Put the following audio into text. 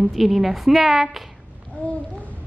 He's eating a snack.